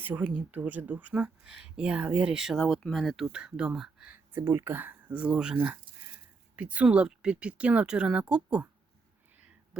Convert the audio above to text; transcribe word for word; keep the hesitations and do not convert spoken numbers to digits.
Сьогодні дуже душно. Я вирішила, от в мене тут вдома цибулька зложена. Підсунула, під, підкинула вчора на кубку.